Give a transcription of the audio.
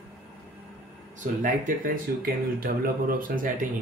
So like that friends, you can use developer option setting.